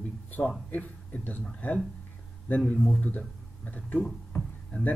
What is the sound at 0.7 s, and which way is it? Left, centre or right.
Speech, left.